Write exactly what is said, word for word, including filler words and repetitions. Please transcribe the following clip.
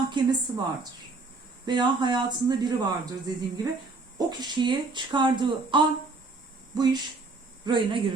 Mahkemesi vardır veya hayatında biri vardır dediğim gibi, o kişiyi çıkardığı an bu iş rayına girer.